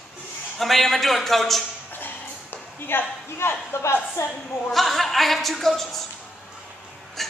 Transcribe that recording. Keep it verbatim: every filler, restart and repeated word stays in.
How many am I doing, Coach? You got you got about seven more. I, I have two coaches.